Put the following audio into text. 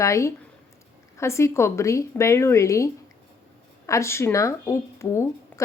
ಹಸಿ ಕೊಬ್ಬರಿ, ಬೆಳ್ಳುಳ್ಳಿ, ಅರಿಶಿನ, ಉಪ್ಪು.